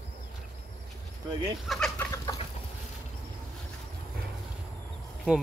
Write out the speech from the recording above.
Lagi.